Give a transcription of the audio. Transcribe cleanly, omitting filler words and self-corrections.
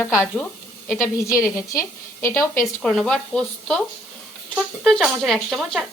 কাজু এটা ভিজিয়ে রেখেছি, এটাও পেস্ট করে নেবো। আর পোস্ত ছোট্ট চামচের 1 চামচ, আর